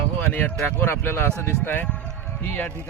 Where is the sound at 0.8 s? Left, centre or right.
Left.